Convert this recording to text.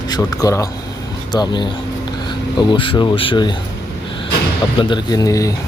Shoot করা। তো আমি অবশ্যই অবশ্যই আপনাদেরকে নিয়ে।